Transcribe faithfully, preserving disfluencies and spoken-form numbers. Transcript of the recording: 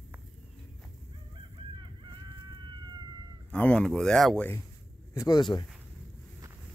I want to go that way. Let's go this way.